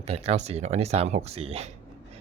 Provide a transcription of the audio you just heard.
894เนาะอันนี้364